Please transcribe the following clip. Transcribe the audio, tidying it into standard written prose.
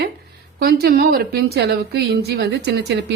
கொஞ்சமா ஒரு பிஞ்ச் அளவுக்கு இஞ்சி வந்து சின்ன சின்ன.